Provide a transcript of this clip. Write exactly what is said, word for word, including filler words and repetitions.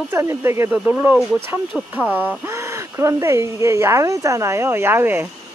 구독자님 댁에도 놀러 오고 참 좋다. 그런데 이게 야외잖아요. 야외.